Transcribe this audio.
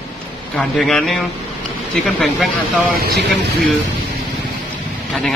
Gandengannya chicken beng-beng atau chicken grill.